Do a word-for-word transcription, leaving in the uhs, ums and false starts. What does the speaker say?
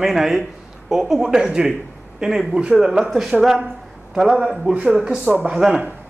Samaynayay oo ugu dhex jiray inay bulshada la tashadaan, talada bulshada ka soo baxdana.